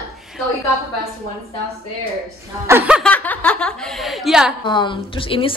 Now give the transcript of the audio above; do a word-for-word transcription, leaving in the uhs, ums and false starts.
So you got the best ones downstairs. Ya, um, terus ini.